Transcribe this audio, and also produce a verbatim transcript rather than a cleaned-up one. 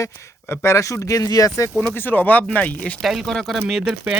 Parachute গেঞ্জি আছে, কোনো কিছুর অভাব নাই। স্টাইল করা করা মেয়েদের প্যান্ট।